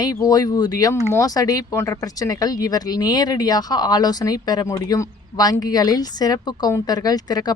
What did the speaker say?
ஓய்வூதியம் மோசடி போன்ற பிரச்னைகள் இவர்கள் நேரடியாக ஆலோசனை பெற முடியும். வங்கிகளில் சிறப்பு கவுன்டர்கள் திறக்க.